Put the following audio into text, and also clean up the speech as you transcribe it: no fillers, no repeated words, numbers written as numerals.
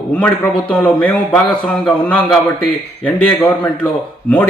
ఉమ్మడి ప్రభుత్వంలో మేము భాగస్వామ్యంగా ఉన్నాం కాబట్టి ఎన్డీఏ గవర్నమెంట్లో మోడీ.